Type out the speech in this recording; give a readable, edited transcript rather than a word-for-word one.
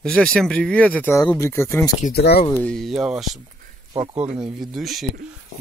Друзья, всем привет! Это рубрика «Крымские травы», и я ваш покорный ведущий.